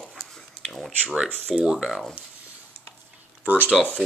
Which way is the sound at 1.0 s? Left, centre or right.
Centre.